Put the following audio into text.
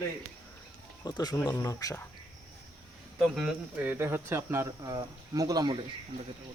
কত সুন্দর নকশা। তো এটা হচ্ছে আপনার মোগল আমলে আমরা যেটা বলি।